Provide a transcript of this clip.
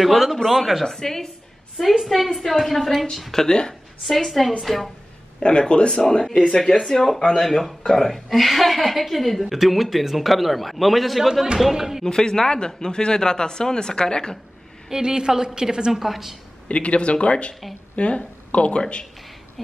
Chegou dando bronca já. Seis tênis teu aqui na frente. Cadê? 6 tênis teu. É a minha coleção, né? Esse aqui é seu. Ah, não é meu. Caralho. É, querido. Eu tenho muito tênis, não cabe no armário. Mamãe já chegou dando bronca. Não fez nada? Não fez uma hidratação nessa careca? Ele falou que queria fazer um corte. Ele queria fazer um corte? É. É? Qual o corte?